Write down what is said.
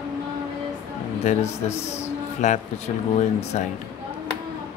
And there is this flap which will go inside.